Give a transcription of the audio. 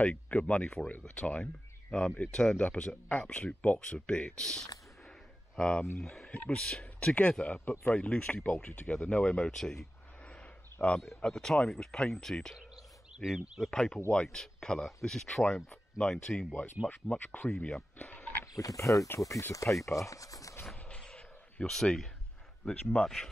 Paid good money for it at the time. It turned up as an absolute box of bits. It was together, but very loosely bolted together, no MOT. At the time it was painted in the paper white colour. This is Triumph 19 white, it's much, much creamier. If we compare it to a piece of paper, you'll see that it's much,